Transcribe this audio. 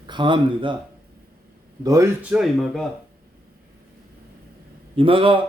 강합니다. 넓죠, 이마가. 이마가.